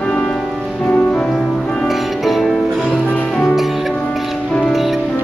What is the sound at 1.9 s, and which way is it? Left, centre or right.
Music, centre.